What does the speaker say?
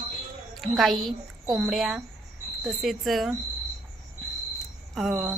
गाई, कोंबड्या तसेच.